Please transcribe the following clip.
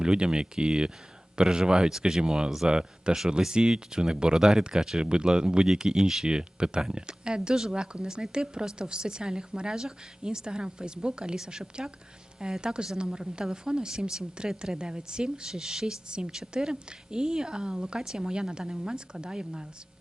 Людям, які переживають, скажімо, за те, що лисіють, чи у них борода рідка, чи будь-які інші питання. Дуже легко мене знайти просто в соціальних мережах: Instagram, Facebook, Аліса Шептяк. Також за номером телефону 773 397 6674. І локація моя на даний момент складає в Найлс.